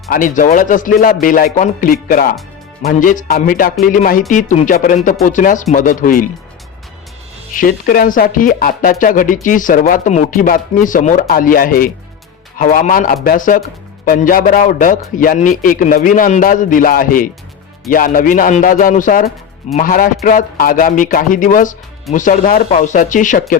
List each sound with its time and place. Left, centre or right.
0.1 s speech: left
7.5 s speech: left